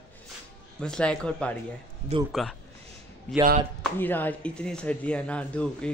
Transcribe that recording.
मसला एक और पड़ गया है धूप का यार। फिर आज इतनी सर्दी है ना, धूप की।